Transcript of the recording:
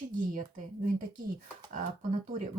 Діяти. Він такий по натурі.